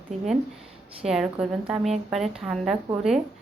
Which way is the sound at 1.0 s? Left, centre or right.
Centre.